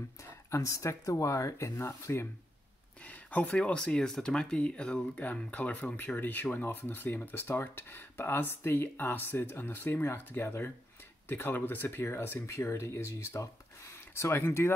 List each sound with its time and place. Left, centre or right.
0.2 s speech: left
3.0 s speech: left
12.4 s speech: left
13.8 s speech: left